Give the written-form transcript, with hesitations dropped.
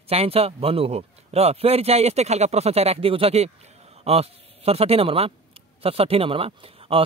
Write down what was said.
चाहिन्छ भन्नु हो। र फेरि चाहिँ यस्तै खालका प्रश्न चाहिँ राखिदिएको छ कि 67 नम्बरमा।